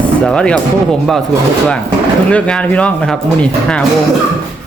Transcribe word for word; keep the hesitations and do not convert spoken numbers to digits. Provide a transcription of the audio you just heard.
สวัสดีครับพวกผมบ่าวสุวรรณมุกสว่างเพิ่งเลิกงานพี่น้องนะครับมื้อนี้ห้าโมง